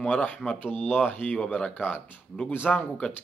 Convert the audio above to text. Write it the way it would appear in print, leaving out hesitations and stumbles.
Warahmatullahi wabarakatuh. Ndugu zangu katika